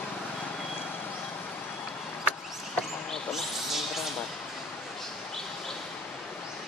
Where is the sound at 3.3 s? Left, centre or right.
Centre.